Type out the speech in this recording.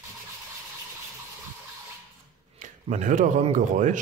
Man hört auch am Geräusch,